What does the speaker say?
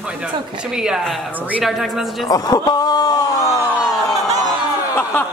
It's okay. Should we read our text messages? Oh.